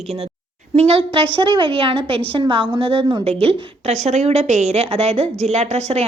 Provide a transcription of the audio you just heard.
നിങ്ങൾ ട്രഷറി വഴിയാണ് പെൻഷൻ വാങ്ങുന്നതെന്നുണ്ടെങ്കിൽ ട്രഷറിയുടെ പേര്, അതായത് ജില്ലാ ട്രഷറി.